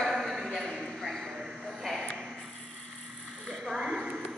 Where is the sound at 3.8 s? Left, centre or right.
Right.